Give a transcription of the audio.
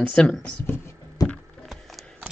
Simmons.